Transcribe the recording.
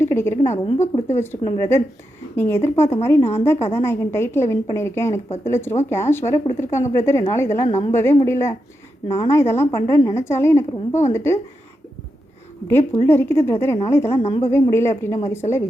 கிடைக்கிறதுக்கு நான் ரொம்ப கொடுத்து வச்சிருக்கணும் பிரதர். நீங்கள் எதிர்பார்த்த மாதிரி நான் தான் கதாநாயகன் டைட்டில் வின் பண்ணியிருக்கேன். எனக்கு 10 லட்ச ரூபா கேஷ் வர கொடுத்துருக்காங்க பிரதர். என்னால் இதெல்லாம் நம்பவே முடியல. நானாக இதெல்லாம் பண்ணுறேன்னு நினச்சாலே எனக்கு ரொம்ப வந்துட்டு அப்படியே புல்லரிக்குது பிரதர். என்னால் இதெல்லாம் நம்பவே முடியல அப்படின்ற மாதிரி சொல்ல.